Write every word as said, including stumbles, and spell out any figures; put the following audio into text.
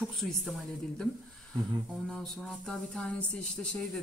Çok suistimal edildim. Hı hı. Ondan sonra hatta bir tanesi işte şey dedi.